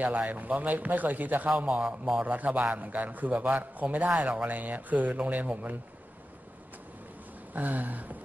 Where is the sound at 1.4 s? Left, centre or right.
Right.